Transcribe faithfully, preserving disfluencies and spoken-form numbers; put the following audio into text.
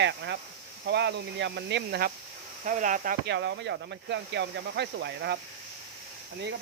กนะครับ เพราะว่าอลูมิเนียมมันนิ่มนะครับ ถ้าเวลาตามเกลียวเราไม่หยอดน้ำมันเครื่องเกลียวมันจะไม่ค่อยสวยนะครับ อันนี้ก็